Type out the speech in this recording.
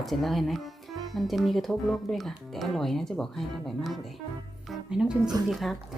เสร็จแล้วเห็นไหม มันจะมีกระทบโลกด้วยค่ะ แต่อร่อยนะจะบอกให้อร่อยมากเลย ให้น้องชิมชิมดีครับ